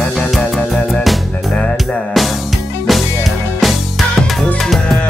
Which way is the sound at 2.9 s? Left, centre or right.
Centre.